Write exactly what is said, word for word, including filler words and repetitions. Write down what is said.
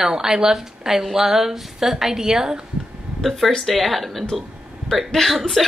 No, I love, I love the idea. The first day I had a mental breakdown, so.